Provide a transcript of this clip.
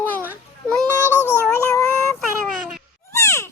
முன்னாடி இது எவ்வளவோ பரவாயில்ல.